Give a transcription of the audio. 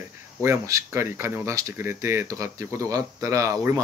親もしっかり金を出してくれてとかっていうことがあったら、俺も。